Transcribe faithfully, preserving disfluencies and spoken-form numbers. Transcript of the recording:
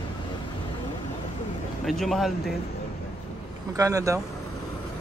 Medyo mahal din. Magkano daw?